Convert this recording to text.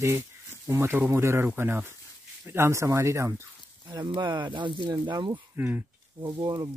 Uummata Oromoo dararu kanaaf dhaamsa maalii dhaamtu? Amma dhaamsi nan dhaamuuf WBOn.